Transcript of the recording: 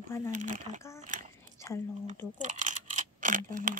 보관함에다가 잘 넣어두고 먼저는.